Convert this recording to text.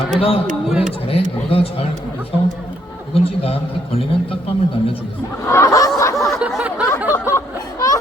나보다 노래 잘해. 나보다 잘 그려서 누군지 나한테 걸리면 딱밤을 날려주겠어.